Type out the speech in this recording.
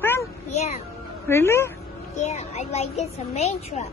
Yeah. Really? Yeah, I like this a main truck.